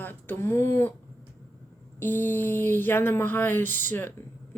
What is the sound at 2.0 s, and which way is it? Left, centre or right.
A woman's voice, left.